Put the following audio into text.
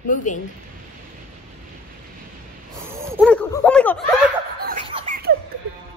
Moving. Oh my god, oh my god, oh my god.